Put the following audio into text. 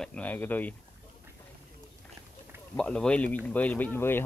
Mẹ của tôi. Bọ là với là vị với là vị với.